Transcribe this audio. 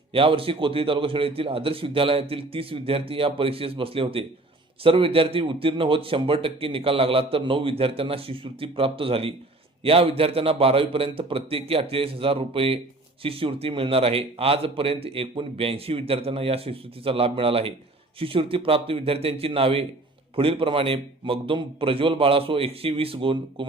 यावर्षी कोथळी तालुका शाळेतील आदर्श विद्यालयातील 30 विद्यार्थी या परीक्षेस बसले होते. सर्व विद्यार्थी उत्तीर्ण होत 100% निकाल लागला, तर 9 विद्यार्थ्यांना शिष्यवृत्ती प्राप्त झाली. या विद्यार्थ्यांना 12वीपर्यंत प्रत्येकी 48,000 रुपये शिष्यवृत्ती मिळणार आहे. आजपर्यंत एकूण 82 विद्यार्थ्यांना या शिष्यवृत्तीचा लाभ मिळाला आहे. शिष्यवृत्ती प्राप्त विद्यार्थ्यांची नावे पुढीलप्रमाणे: मगदुम प्रज्वल बाळासो 120 गुण.